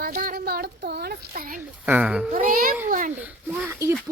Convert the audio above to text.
അതാണുമ്പോ അവിടെ തോണ സ്ഥലമുണ്ട്. കുറേ പോവാണ്ട്. ഈ.